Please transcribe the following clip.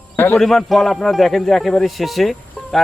পরিমাণ ফল আপনারা দেখেন যে একেবারে শেষে।